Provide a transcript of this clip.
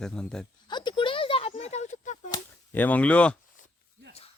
म्हणतायत. हो, तिकडूनच आतमध्ये जाऊ शकतो आपण. हे मंगलू.